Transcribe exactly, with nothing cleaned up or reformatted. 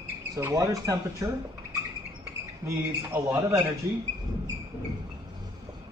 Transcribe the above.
So water's temperature needs a lot of energy.